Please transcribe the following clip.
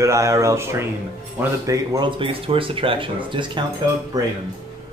Good IRL stream. One of the world's biggest tourist attractions. Discount code Braiden.